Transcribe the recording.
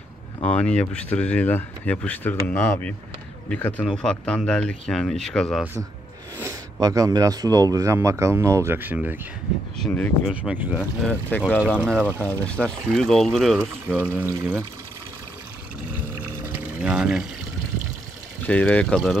Ani yapıştırıcıyla yapıştırdım, ne yapayım. Bir katını ufaktan deldik yani, iş kazası. Bakalım biraz su dolduracağım, bakalım ne olacak şimdilik. Şimdilik görüşmek üzere. Evet, tekrardan merhaba kardeşler. Suyu dolduruyoruz gördüğünüz gibi. Yani çeyreğe kadar.